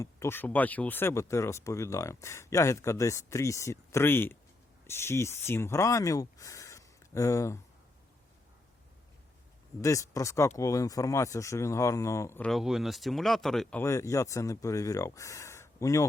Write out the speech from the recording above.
То, що бачив у себе, те розповідаю. Ягідка десь 3, 3, 6, 7 грамів. Десь проскакувала інформація, що він гарно реагує на стимулятори, але я це не перевіряв. У нього